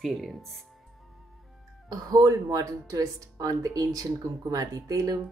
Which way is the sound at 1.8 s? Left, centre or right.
Right.